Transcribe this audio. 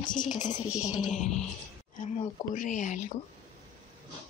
Chica se fijaría en él. ¿Amo ocurre algo?